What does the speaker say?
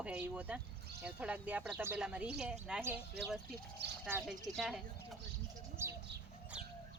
હે એવો તા કે થોડાક દી આપણા તબેલામાં રીહે, નાહે વ્યવસ્થિત, તાર હરખી થાહે.